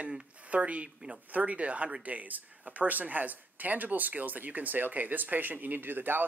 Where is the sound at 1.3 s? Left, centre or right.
Right.